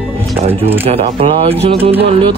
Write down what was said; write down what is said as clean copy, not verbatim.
Selanjutnya ada apa lagi sana teman-teman? Lihat.